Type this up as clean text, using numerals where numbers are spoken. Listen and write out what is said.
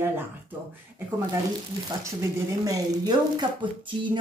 A lato. Ecco, magari vi faccio vedere meglio. Un cappottino.